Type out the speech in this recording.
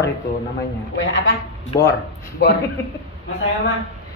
Itu namanya. Kue apa? Bor. Bor. Mas saya mah.